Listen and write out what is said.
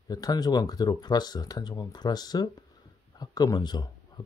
탄소강 그대로 플러스, 탄소강 플러스 합금원소.